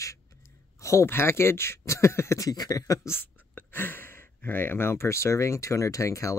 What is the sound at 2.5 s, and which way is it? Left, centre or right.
Speech, left.